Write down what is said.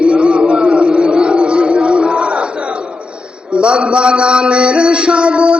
বাগবাগানের সবুজ।